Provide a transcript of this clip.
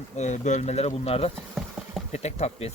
Bölmelere bunlarda petek takviyesi.